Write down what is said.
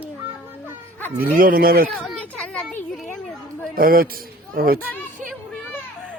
Biliyorum, evet. O geçenlerde yürüyemiyordum böyle. Evet. Bir şey vuruyordum.